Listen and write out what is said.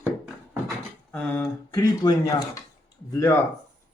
Кріплення для